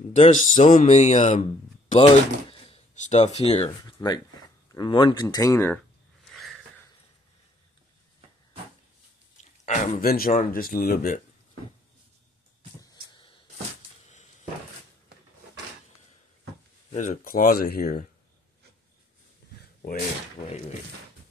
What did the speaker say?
There's so many bug stuff here, like in one container. I'm venture on just a little bit. There's a closet here. Wait, wait, wait.